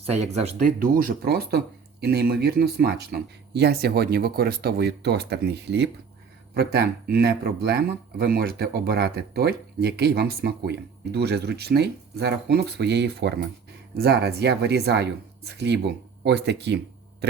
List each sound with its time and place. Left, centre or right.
0.0 s speech: right